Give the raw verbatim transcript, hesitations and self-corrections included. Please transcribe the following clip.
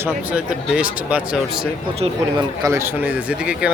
সবচাইতে বেস্ট বাচ্চা উঠছে, প্রচুর পরিমাণ কালেকশন। এই যে যেদিকে।